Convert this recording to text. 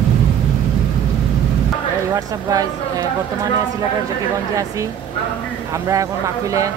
এই WhatsApp guys, বর্তমানে সিলেটের জকিগঞ্জে আছি আমরা এখন মাহফিলে।